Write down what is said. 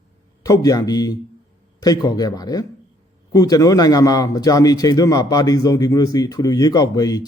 ထုတ်ပြန်ပြီးဖိတ်ခေါ်ခဲ့ပါတယ်။ခုကျွန်တော်တို့နိုင်ငံမှာမကြာမီအချိန်တွင်းမှာပါတီစုံဒီမိုကရေစီအထွေထွေရွေးကောက်ပွဲကြီး။